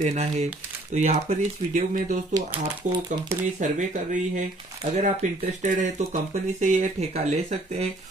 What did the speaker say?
देना है। तो यहाँ पर इस वीडियो में दोस्तों आपको कंपनी सर्वे कर रही है, अगर आप इंटरेस्टेड है तो कंपनी से ये ठेका ले सकते हैं।